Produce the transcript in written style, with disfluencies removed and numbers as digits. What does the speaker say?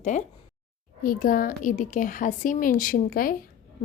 ಈಗ ಇದಕ್ಕೆ ಹಸಿ ಮೆಣಸಿನ್ಕಾಯಿ.